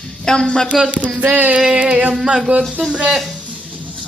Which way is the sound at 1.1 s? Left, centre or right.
Right.